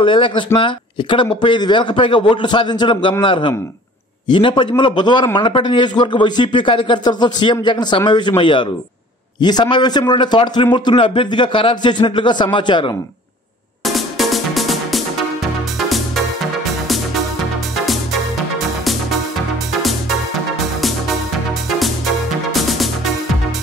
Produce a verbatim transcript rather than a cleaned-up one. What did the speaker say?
లీలాకృష్ణ ఇక్కడ ముప్పై ఐదు వేలకు పైగా ఓట్లు సాధించడం గమనార్హం. ఈ నేపథ్యంలో బుధవారం మండపేట నియోజకవర్గ వైసీపీ కార్యకర్తలతో సీఎం జగన్ సమావేశమయ్యారు. ఈ సమావేశంలోనే తోట త్రిమూర్తులను అభ్యర్థిగా ఖరారు చేసినట్లుగా సమాచారం.